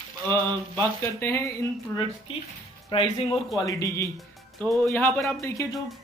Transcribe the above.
बात करते हैं इन प्रोडक्ट्स की प्राइसिंग और क्वालिटी की। तो यहाँ पर आप देखिए जो